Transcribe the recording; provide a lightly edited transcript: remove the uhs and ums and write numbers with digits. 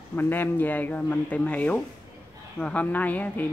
Mình đem về rồi mình tìm hiểu. Rồi hôm nay thì.